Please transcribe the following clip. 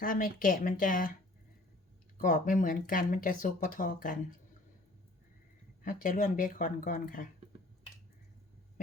ถ้าไม่แกะมันจะ กรอบไม่เหมือนกัน มันจะสุกบ่ท่อกัน เราจะรวนเบคอนก่อนค่ะ